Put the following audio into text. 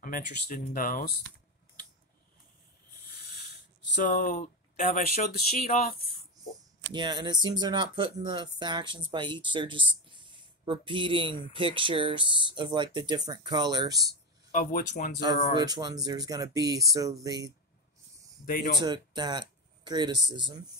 I'm interested in those. So, have I showed the sheet off? Yeah, and it seems they're not putting the factions by each. They're just repeating pictures of, like, the different colors. Of which ones there are. Which ones there's going to be, so they took that criticism.